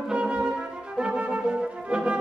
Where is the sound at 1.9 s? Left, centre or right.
Centre.